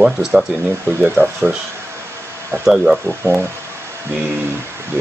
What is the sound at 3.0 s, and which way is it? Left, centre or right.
Speech, right.